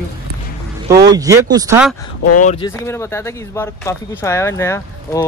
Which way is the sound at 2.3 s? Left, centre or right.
Left.